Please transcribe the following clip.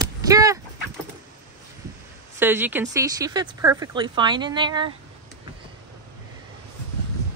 Kira. So as you can see, she fits perfectly fine in there.